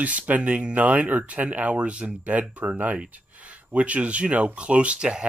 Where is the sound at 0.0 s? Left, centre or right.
Right.